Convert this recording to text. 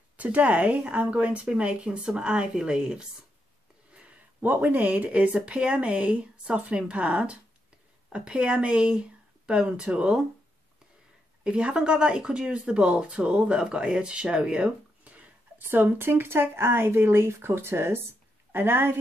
Today I'm going to be making some ivy leaves. What we need is a PME softening pad, a PME bone tool. If you haven't got that, you could use the ball tool that I've got here to show you. Some Tinkertech ivy leaf cutters, an ivy